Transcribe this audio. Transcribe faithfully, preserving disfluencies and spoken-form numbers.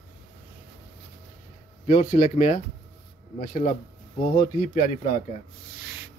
Pure silk में है माशाल्लाह, बहुत ही प्यारी फ्राक है।